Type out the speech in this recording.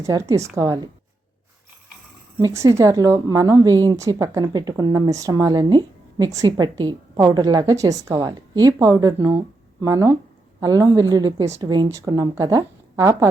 Jar తీసుకోవాలి. Mixie జార్లో మనం వేయించి పక్కన పెట్టుకున్న మిశ్రమాలన్నీ మిక్సీ పట్టి పౌడర్ లాగా చేసుకోవాలి. ఈ పౌడర్ను మనం అల్లం వెల్లుల్లి పేస్ట్ వేయించుకున్నాం కదా, ఆ.